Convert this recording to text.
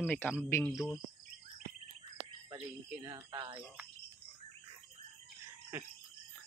May kambing doon. Palengke na tayo.